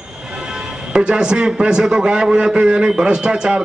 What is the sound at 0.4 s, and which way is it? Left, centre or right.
Music, centre.